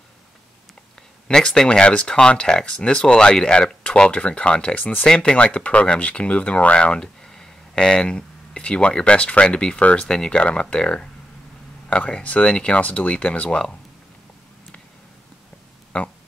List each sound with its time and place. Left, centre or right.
1.2 s speech: centre
5.0 s speech: centre
10.0 s speech: centre
15.9 s speech: left